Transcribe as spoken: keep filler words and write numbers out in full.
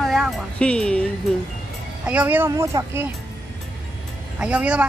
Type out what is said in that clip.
De agua. Sí, sí. Ha llovido mucho aquí. Ha llovido bastante.